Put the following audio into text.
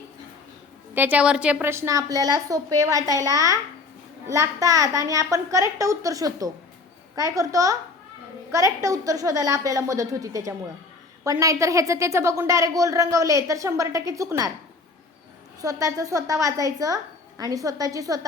त्याच्यावरचे प्रश्न आपल्याला सोपे वाटायला लागतात आणि आपण करेक्ट उत्तर शोधतो. काय करतो? करेक्ट उत्तर शोधायला आपल्याला मदत होती त्याच्यामुळं. पण नाहीतर ह्याचं त्याचं बघून डायरेक्ट गोल रंगवले तर 100% चुकणार. स्वतःचं स्वतः वाचायचं आणि स्वतःची स्वतः.